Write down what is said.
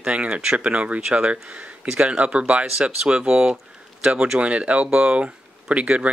Thing, and they're tripping over each other. He's got an upper bicep swivel, double jointed elbow, pretty good.